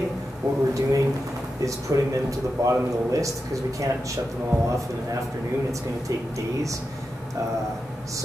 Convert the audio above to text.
What we're doing is putting them to the bottom of the list because we can't shut them all off in an afternoon. It's going to take days.